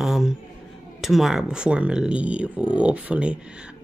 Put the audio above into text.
tomorrow before I leave, hopefully.